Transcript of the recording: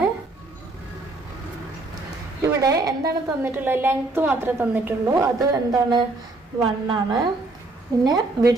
ഇവിടെ എന്താണ് തന്നിട്ടുള്ളത്? ലെങ്ത് മാത്രമേ തന്നിട്ടുള്ളൂ. അത് എന്താണ്? 1 ആണ്. പിന്നെ.